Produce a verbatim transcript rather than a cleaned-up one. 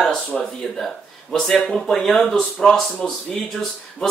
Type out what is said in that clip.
A sua vida. Você acompanhando os próximos vídeos,